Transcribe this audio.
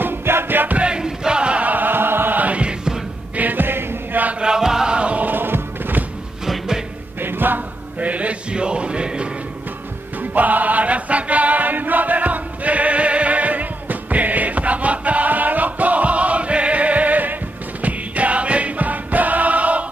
Nunca te 30 y eso el que tenga trabajo. No inventen más elecciones para sacarnos adelante, que estamos hasta los cojones y ya veis mandado.